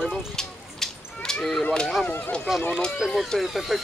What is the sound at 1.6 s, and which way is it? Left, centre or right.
Speech, centre.